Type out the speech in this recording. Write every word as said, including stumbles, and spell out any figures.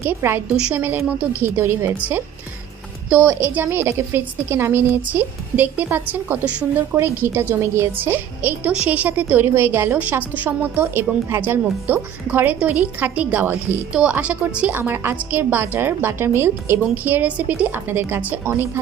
প্রায় দুশো এমএল এর মতো ঘি তৈরি হয়েছে। তো এই যে আমি এটাকে ফ্রিজ থেকে নামিয়ে নিয়েছি, দেখতে পাচ্ছেন কত সুন্দর করে ঘিটা জমে গিয়েছে। এই তো সেই সাথে তৈরি হয়ে গেল স্বাস্থ্যসম্মত এবং ভেজাল মুক্ত ঘরে তৈরি খাঁটি গাওয়া ঘি। তো আশা করছি আমার আজকের butter, butter milk এবং ঘিয়ের রেসিপিটি আপনাদের কাছে অনেক ভালো।